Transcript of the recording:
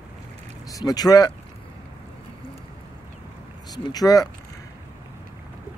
It's my trap. It's my trap.